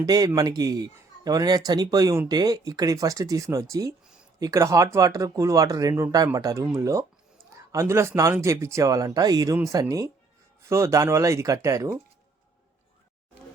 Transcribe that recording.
అంటే మనకి ఎవరైనా చనిపోయి ఉంటే ఇక్కడ ఫస్ట్ తీసుకుని వచ్చి ఇక్కడ hot water, cool water రెండు ఉంటాయన్నమాట రూముల్లో. అందులో స్నానం చేయించే వాళ్ళంట ఈ రూమ్స్ అన్నీ. సో దానివల్ల ఇది కట్టారు.